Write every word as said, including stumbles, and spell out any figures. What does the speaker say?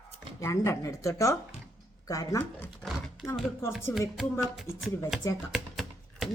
രണ്ടെണ്ണം എടുത്തിട്ടോ, കാരണം നമുക്ക് കുറച്ച് വെക്കുമ്പോൾ ഇച്ചിരി വെച്ചേക്കാം.